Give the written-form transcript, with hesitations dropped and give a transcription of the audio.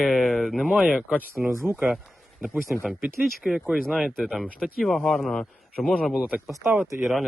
Немає качественного звука, допустим, там петлички якоїсь, знаєте, там штатива гарного, щоб можна було так поставити і реально.